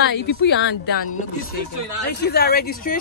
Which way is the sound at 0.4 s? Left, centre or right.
Left.